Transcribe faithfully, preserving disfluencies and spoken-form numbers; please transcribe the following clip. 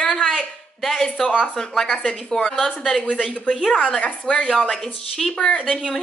Fahrenheit. That is so awesome. Like I said before, I love synthetic wigs that you can put heat on. Like I swear y'all, like it's cheaper than human